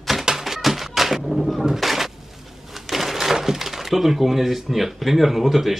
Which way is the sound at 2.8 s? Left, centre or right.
Centre.